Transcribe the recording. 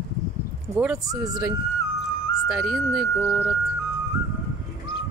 Город Сызрань. Старинный город.